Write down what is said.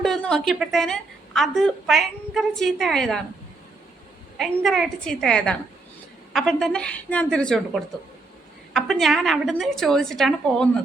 കൊണ്ടുവന്ന് നോക്കിയപ്പോഴത്തേന് അത് ഭയങ്കര ചീത്തയായതാണ്, ഭയങ്കരമായിട്ട് ചീത്തയായതാണ്. അപ്പം തന്നെ ഞാൻ തിരിച്ചു കൊണ്ട് കൊടുത്തു. അപ്പം ഞാൻ അവിടുന്ന് ചോദിച്ചിട്ടാണ് പോകുന്നത്.